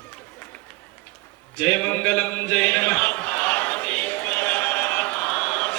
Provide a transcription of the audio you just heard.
ಜಯ ಮಂಗಲಂ ಜಯ ನಮಃ.